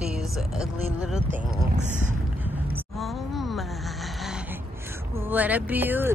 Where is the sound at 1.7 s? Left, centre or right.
Right.